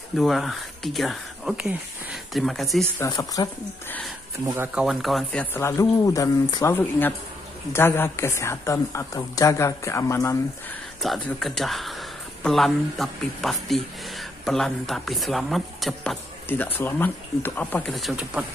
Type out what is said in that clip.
2, 3. Oke, terima kasih sudah subscribe. Semoga kawan-kawan sehat selalu dan selalu ingat jaga kesehatan atau jaga keamanan saat bekerja. Pelan tapi pasti, pelan tapi selamat, cepat tidak selamat. Untuk apa kita cepat-cepat?